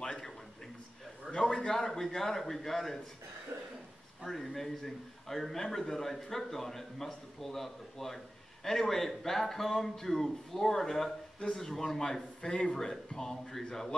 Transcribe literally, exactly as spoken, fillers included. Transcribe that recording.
Like it when things, no, we got it, we got it, we got it. It's, it's pretty amazing. I remember that I tripped on it and must have pulled out the plug. Anyway, back home to Florida. This is one of my favorite palm trees. I love.